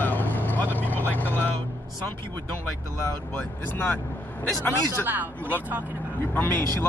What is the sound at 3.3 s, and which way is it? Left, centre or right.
Speech, left.